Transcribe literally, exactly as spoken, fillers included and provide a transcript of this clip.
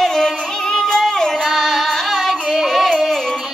रे डर लागे।